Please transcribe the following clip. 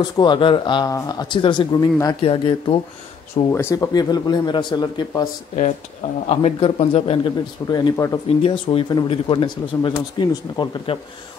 उसको अगर अच्छी तरह से ग्रूमिंग ना किया गया तो। सो ऐसे पपी अवेलेबल है मेरा सेलर के पास at Ahmedgarh Punjab and can be to any part of India. So if anybody required seller number on screen, उसमें कॉल करके आप।